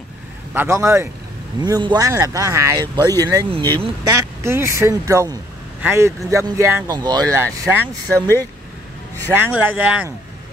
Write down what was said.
Bà con ơi, nhưng quá là có hại bởi vì nó nhiễm các ký sinh trùng, hay dân gian còn gọi là sán sơ mít, sán lá gan.